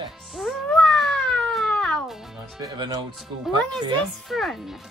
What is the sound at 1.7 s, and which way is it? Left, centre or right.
Music, left.